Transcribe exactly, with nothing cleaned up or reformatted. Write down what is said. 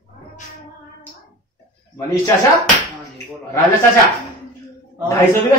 मनीष चाचा, हाँ जी बोलो। राजा चाचा, ढाई सौ।